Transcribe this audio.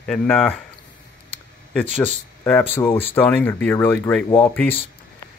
And it's just absolutely stunning. It'd be a really great wall piece.